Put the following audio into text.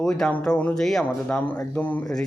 ওই দামটা অনুযায়ী আমাদের দাম একদম।